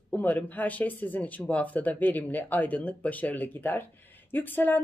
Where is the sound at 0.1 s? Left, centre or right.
Left.